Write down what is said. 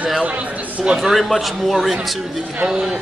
Now who are very much more into the whole